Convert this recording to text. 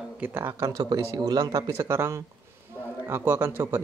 Kita akan coba isi ulang, tapi sekarang aku akan coba.